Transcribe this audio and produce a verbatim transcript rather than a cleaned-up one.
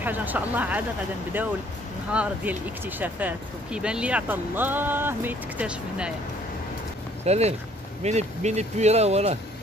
حاجة ان شاء الله عاد غادا نبداو النهار ديال الاكتشافات، وكيبان لي عطا الله ما يتكتشف هنايا. سليم mini mini بيرا ولا.